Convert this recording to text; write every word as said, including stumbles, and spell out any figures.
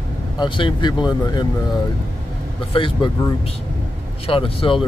I've seen people in the in the, the Facebook groups try to sell their